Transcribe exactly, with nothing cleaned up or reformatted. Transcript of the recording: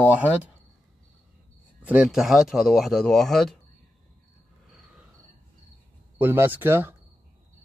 واحد، اثنين تحت، هذا واحد هذا واحد، والمسكة.